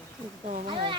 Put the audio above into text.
Ito.